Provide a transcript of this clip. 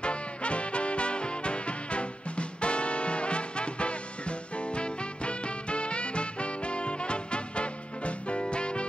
(no speech)